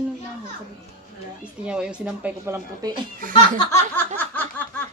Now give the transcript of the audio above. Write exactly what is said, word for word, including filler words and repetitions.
Ano lang, sabi ko, Pisti niya, yung sinampay ko palang puti.